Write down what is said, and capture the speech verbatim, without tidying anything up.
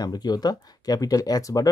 हाम्रो के हो त? क्यापिटल एचबाट।